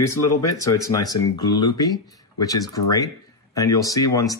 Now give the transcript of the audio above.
A little bit so it's nice and gloopy, which is great. And you'll see once